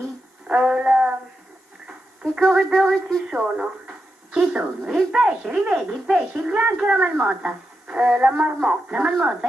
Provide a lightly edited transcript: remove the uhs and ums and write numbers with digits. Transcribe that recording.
Che corridori ci sono? Ci sono il pesce, rivedi, il pesce, il granchio e la marmotta. La marmotta. La marmotta.